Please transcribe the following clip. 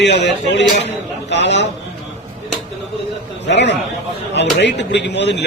கோழியா காலா சரவணன் அவர் ரைட்டு பிடிக்கும் போது.